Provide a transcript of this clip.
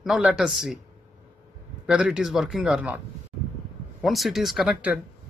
Now let us see whether it is working or not. Once it is connected,